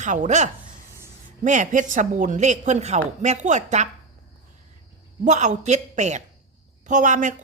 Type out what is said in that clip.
เข่าเด้อ แม่เพชรบูรณ์เลขเพิ่นเข่าแม่ขั้วจับ บ่เอา78เพราะว่าแม่